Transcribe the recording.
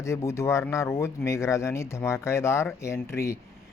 આજે બુધવારના રોજ મેઘરાજાની ધમાકેદાર એન્ટ્રી.